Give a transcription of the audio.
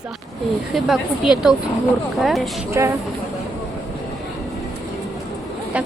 Chyba kupię tą figurkę jeszcze. Tak.